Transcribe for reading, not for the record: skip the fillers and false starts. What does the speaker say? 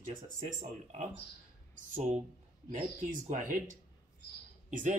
Just assess how you are. So may I please go ahead? Is there